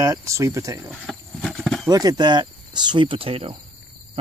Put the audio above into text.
That sweet potato. Look at that sweet potato.